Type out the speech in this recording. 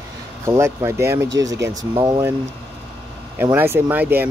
Collect my damages against Mullen. And when I say my damages,